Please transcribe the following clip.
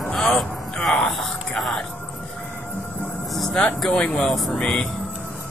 Oh, God. This is not going well for me.